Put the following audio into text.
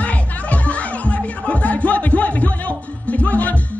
ไปช่วยไปช่วยไปช่วยเร็วไปช่วยก่อน